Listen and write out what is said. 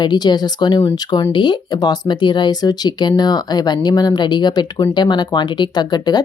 Ready చేసేసుకొని ఉంచుకోండి. Basmati rice, chicken ఇవన్నీ మనం రెడీగా పెట్టుకుంటే మన క్వాంటిటీకి తగ్గట్టుగా.